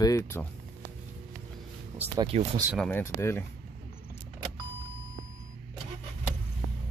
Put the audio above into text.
Feito. Vou mostrar aqui o funcionamento dele.